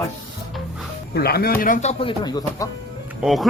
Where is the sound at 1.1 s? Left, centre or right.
Left; by 2.6 s centre.